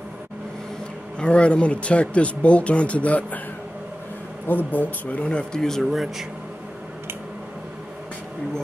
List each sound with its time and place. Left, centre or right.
1.2 s speech: centre
4.5 s speech: left; by 5.9 s centre
5.9 s speech: centre